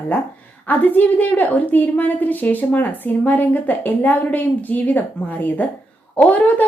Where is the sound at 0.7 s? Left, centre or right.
Left.